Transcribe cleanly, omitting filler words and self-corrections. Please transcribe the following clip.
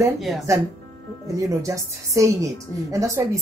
Than, you know, just saying it. And that's why we